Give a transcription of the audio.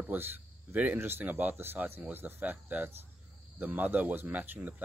What was very interesting about the sighting was the fact that the mother was matching the